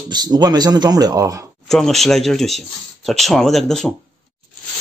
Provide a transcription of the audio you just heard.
外卖箱都装不了，装个10来斤就行。他吃完我再给他送。